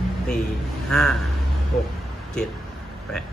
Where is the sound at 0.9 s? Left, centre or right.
Centre.